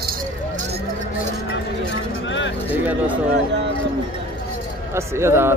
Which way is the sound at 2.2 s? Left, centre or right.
Left.